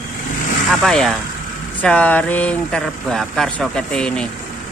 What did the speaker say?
Apa ya? Sering terbakar soket ini.